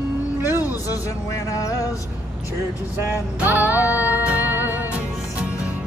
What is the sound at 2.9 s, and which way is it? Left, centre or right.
Music, right.